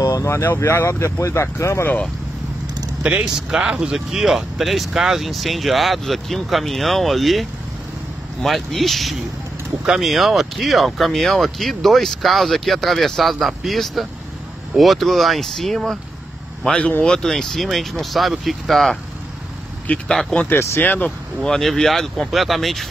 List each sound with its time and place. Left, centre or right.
0.0 s vehicle: left
0.3 s speech: left
3.0 s speech: centre
16.6 s speech: centre
20.1 s speech: centre
20.4 s speech: left
20.8 s speech: left
21.4 s speech: centre